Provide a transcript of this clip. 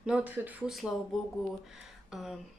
Но тьфу-тьфу, слава богу,